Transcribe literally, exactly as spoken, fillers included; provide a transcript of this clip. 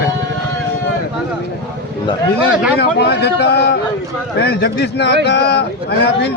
દિનેશભાઈના પાંચ હતા, ત્રણ જગદીશના હતા અને આ.